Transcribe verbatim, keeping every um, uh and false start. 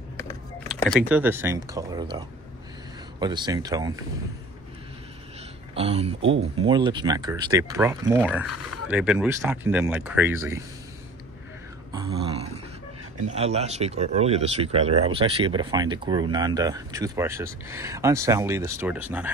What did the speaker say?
I think they're the same color though, or the same tone. Um, ooh, more Lip Smackers. They brought more. They've been restocking them like crazy. Um, and uh, last week, or earlier this week rather, I was actually able to find the GuruNanda toothbrushes. Unsadly, the store does not